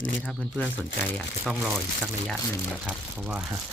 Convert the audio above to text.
นี่ถ้าเพื่อนๆสนใจอาจจะต้องรออีกสักระยะหนึ่งนะครับ เพราะว่า